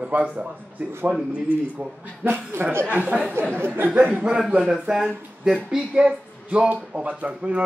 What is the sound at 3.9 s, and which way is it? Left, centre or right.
Speech, right.